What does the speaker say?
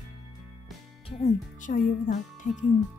Can't really show you without taking